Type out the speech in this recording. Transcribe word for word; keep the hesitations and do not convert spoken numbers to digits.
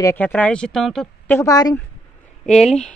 Aqui atrás de tanto derrubarem ele.